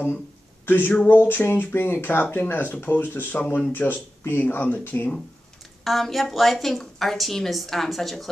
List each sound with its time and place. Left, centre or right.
0.7 s speech: left
5.9 s a woman's voice: centre